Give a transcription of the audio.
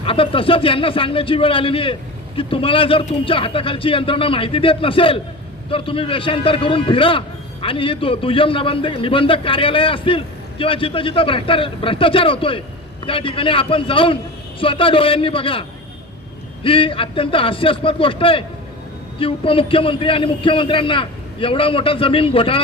आता तसंच यांना सांगण्याची वेळ आलेली आहे की तुम्हाला जर तुमच्या हाताखालची यंत्रणा माहिती देत नसेल तर तुम्ही वेषांतर करून फिरा आणि ही दुय्यम निबंधक कार्यालय असतील किंवा जिथं जिथं भ्रष्टाचार होतोय त्या ठिकाणी आपण जाऊन स्वतः डोळ्यांनी बघा. ही अत्यंत हास्यास्पद गोष्ट आहे की उपमुख्यमंत्री आणि मुख्यमंत्र्यांना एवढा मोठा जमीन घोटाळा.